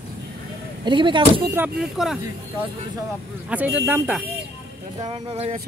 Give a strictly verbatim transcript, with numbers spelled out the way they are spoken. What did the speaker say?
এটা কি ভাই কাগজপত্র আপডেট করা? জি, কাগজপত্র সব আপলোড। আচ্ছা, এটার দামটা? এটার দাম আমরা ভাইয়া।